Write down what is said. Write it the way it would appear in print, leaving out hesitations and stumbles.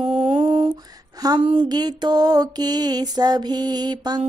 हम गीतों की सभी।